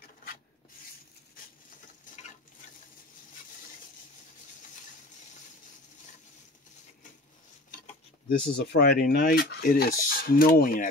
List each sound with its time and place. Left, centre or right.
8.3 s speech: left